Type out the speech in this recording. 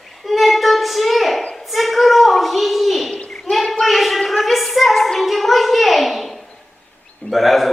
Не точи, це кров її, не пий же крові сестринки моєї. Береза.